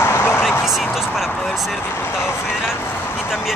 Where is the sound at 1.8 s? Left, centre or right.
Left.